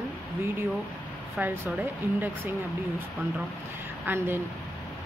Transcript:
Video ஃபைல்ஸோட indexing எப்படி use பண்ணுறோம், and then.